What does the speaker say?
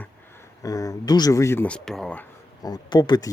Дуже вигідна справа. От, попит.